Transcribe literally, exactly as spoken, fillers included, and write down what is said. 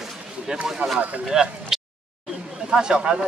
你别摸他了，小明。那他小孩他。